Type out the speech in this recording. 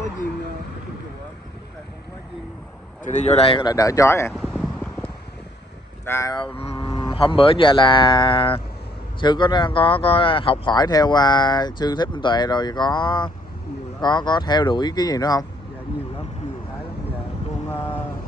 Có duyên trong chùa, này con có duyên. Thì đi vô đây đỡ chói à. Hôm bữa giờ là sư có học hỏi theo sư Thích Minh Tuệ rồi có theo đuổi cái gì nữa không? Dạ nhiều lắm, nhiều cái lắm. Dạ con.